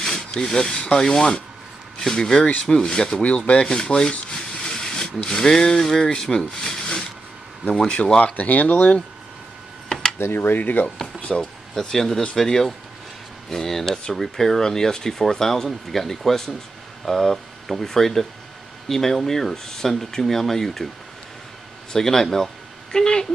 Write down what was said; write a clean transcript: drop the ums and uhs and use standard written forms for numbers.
See, that's how you want it. Should be very smooth. You got the wheels back in place, and it's very, very smooth. And then once you lock the handle in, then you're ready to go. So that's the end of this video, and that's the repair on the ST4000. If you got any questions, don't be afraid to email me or send it to me on my YouTube. Say goodnight, Mel. Good night.